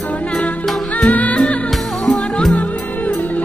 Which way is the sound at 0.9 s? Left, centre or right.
Left.